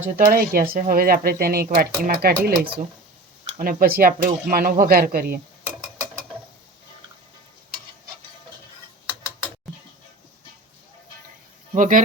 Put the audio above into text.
તળાઈ ગયા છે. હવે આપણે તેને એક વાટકીમાં કાઢી લઈશું અને પછી આપણે ઉપમાનો વઘાર કરીએ. વઘાર.